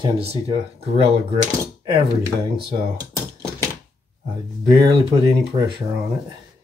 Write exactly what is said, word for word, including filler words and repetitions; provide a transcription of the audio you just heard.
Tendency to gorilla grip everything, so I barely put any pressure on it.